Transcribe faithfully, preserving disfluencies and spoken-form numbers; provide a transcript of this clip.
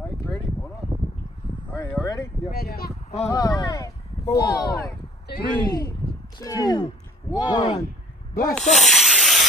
All right, ready? Hold on. All right, y'all ready? Yeah. Ready. Five, four, three, two, one. Blast off!